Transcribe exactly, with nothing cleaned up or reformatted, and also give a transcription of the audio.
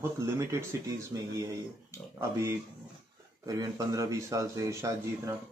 बहुत limited cities में ही है ये। अभी करीबन पंद्रह बीस साल से इरशाद जी इतना।